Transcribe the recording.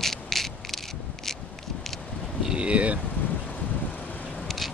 Yeah.